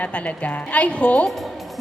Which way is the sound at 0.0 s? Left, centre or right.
Left.